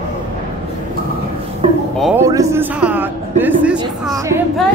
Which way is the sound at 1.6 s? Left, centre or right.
Right.